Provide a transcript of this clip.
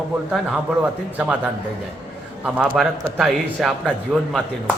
બોલતા ને સાંભળવાથી જ સમાધાન થઈ જાય. આ મહાભારત કથા એ છે આપણા જીવનમાંથીનું.